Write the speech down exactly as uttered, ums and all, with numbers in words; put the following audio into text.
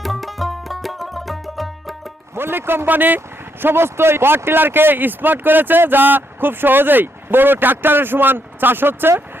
Mallick company সমস্ত পাওয়ার টিলারকে smart করেছে, যা খুব সহজেই বড় ট্রাক্টরের সমান চাষ হচ্ছে।